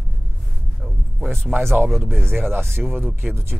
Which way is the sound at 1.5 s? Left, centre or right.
Right.